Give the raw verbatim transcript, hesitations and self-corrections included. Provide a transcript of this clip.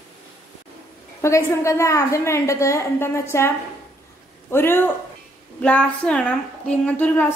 അപ്പൊ ഗൈസ്, നമുക്കത് ആദ്യം വേണ്ടത് എന്താന്ന് വെച്ചാൽ ഒരു ഗ്ലാസ് വേണം. ഇങ്ങനത്തെ ഒരു ഗ്ലാസ്.